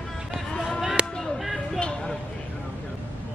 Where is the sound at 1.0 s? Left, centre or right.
Right.